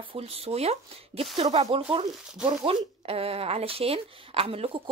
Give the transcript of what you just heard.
فول صويا. جبت ربع برغل علشان اعمل لكم.